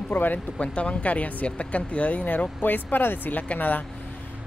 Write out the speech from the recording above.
Comprobar en tu cuenta bancaria cierta cantidad de dinero, pues para decirle a Canadá.